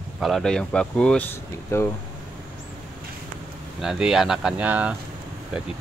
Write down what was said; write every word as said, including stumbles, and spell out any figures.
Kalau ada yang bagus itu nanti anakannya bagi.